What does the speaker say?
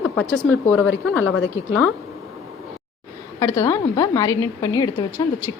அந்த பச்சை ஸ்மெல் போகிற வரைக்கும் நல்லா வதக்கிக்கலாம். அடுத்ததாக நம்ம மேரினேட் பண்ணி எடுத்து வச்ச அந்த சிக்கன்.